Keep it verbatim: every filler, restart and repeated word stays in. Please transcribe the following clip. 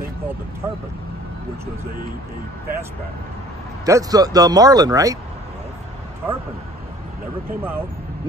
Thing called the Tarpon, which was a, a fastback. That's the, the Marlin, right? Well, Tarpon never came out.